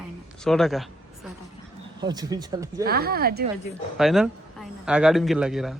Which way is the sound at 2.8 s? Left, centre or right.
Right.